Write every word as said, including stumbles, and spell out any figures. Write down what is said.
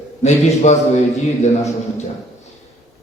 Найбільш базовою дією для нашого життя.